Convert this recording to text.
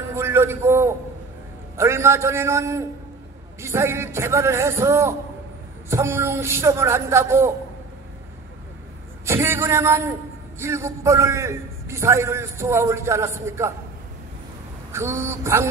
물론이고 얼마 전에는 미사일 개발을 해서 성능 실험을 한다고 최근에만 7번을 미사일을 쏘아 올리지 않았습니까? 그